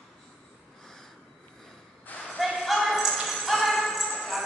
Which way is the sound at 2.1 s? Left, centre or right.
Left.